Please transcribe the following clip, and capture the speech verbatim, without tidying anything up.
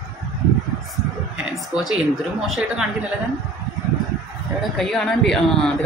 Hand scotch എന്തൊരു മോശമായിട്ട് കാണിക്കുന്നില്ല ഞാൻ. എവിടെ കൈ കാണാൻ? ആ, അത്.